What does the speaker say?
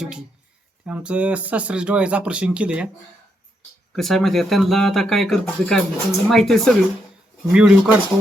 आमचं सासऱ्याच्या डोळ्याचं ऑपरेशन केलं या. कसं आहे माहिती आहे त्यांना, आता काय करतो ते काय माहिती, त्यांना माहिती आहे सगळं. मी व्हिडिओ काढतो.